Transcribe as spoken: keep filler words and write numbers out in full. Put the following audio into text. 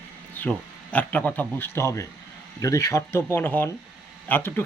So একটা কথা বুঝতে হবে, যদি স্বার্থপর হন এতটুকু।